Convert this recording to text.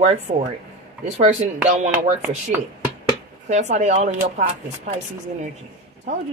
Work for it. This person don't want to work for shit. Clarify they all in your pockets. Pisces energy. Told you.